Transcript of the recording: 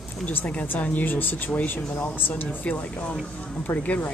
I'm just thinking it's an unusual situation, but all of a sudden you feel like, oh, I'm pretty good right